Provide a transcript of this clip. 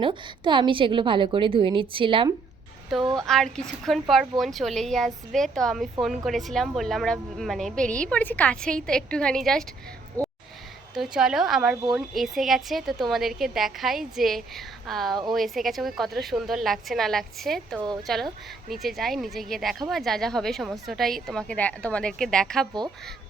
তো আমি সেগুলো ভালো করে ধুয়ে নিচ্ছিলাম। তো আর কিছুক্ষণ পর বোন চলেই আসবে। তো আমি ফোন করেছিলাম, বললাম আমরা মানে বেরিয়েই পড়েছি, কাছেই তো একটুখানি জাস্ট। তো চলো, আমার বোন এসে গেছে, তো তোমাদেরকে দেখাই যে ও এসে গেছে, ওকে কতটা সুন্দর লাগছে না লাগছে। তো চলো নিচে যাই, নিচে গিয়ে দেখাবো, আর যা যা হবে সমস্তটাই তোমাদেরকে দেখাবো।